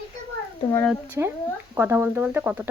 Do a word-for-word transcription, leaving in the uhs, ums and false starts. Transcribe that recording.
তোমার হচ্ছে কথা বলতে বলতে কতটা।